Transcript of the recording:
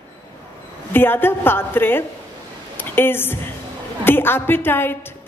The other patre is the appetite.